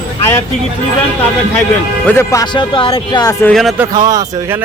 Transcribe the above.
আয়া টিকিট নিবেন, তারপরে খাইবেন। ওই যে পাশে তো আরেকটা আছে, ওইখানে তো খাওয়া আছে, ওইখানে।